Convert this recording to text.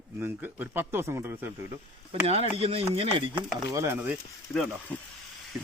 നിങ്ങൾക്ക് ഒരു 10 ദിവസം കൊണ്ട് റിസൾട്ട് കിട്ടും. അപ്പോൾ ഞാൻ അടിക്കുന്നത് ഇങ്ങനെ അടിക്കും. അതുപോലെ തന്നെ ഇത് കണ്ടോ.